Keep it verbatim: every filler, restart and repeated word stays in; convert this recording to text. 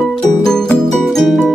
(no speech)